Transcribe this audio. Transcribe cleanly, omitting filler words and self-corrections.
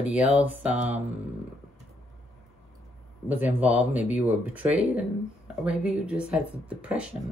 Else was involved. Maybe you were betrayed, and or maybe you just had some depression.